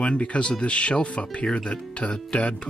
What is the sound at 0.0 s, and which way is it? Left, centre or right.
Speech, left.